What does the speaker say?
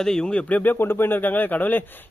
இவங்க எப்படி எப்படியோ கொண்டு போயின்னு இருக்காங்க கடவுளே.